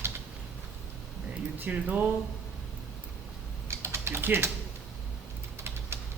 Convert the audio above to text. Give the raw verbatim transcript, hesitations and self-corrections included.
네, util도 util.